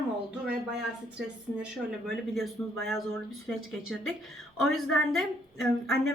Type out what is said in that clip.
Oldu ve bayağı stres, sinir, şöyle böyle biliyorsunuz bayağı zorlu bir süreç geçirdik. O yüzden de annem